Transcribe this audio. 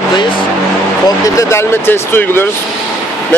Forklifte delme testi uyguluyoruz.